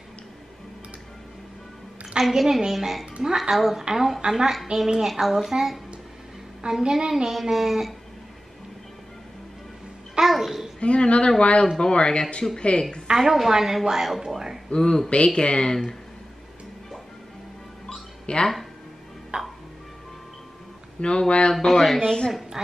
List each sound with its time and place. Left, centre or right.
2.1 s a woman's voice: centre
10.2 s babbling: centre
10.8 s speech: left
13.1 s a woman's voice: centre
14.7 s speech: centre
18.2 s speech: left
19.3 s music: right
21.0 s speech: left
21.5 s speech: centre
22.0 s speech: centre